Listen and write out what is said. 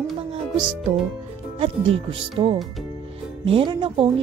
Mga gusto at di gusto. Meron akong